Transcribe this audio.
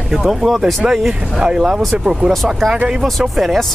Então pronto, é isso daí. Aí lá você procura a sua carga e você oferece.